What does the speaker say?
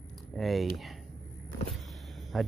A